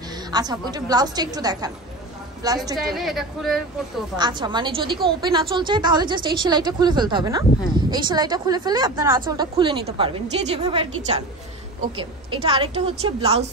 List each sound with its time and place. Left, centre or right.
0.1 s a woman's voice: centre
2.9 s a woman's voice: centre
4.2 s a woman's voice: centre